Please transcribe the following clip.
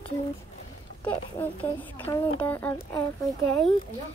This is this calendar of every day.